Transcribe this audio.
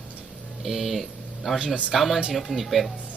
A ver si nos escaman, si no, pues ni pedo.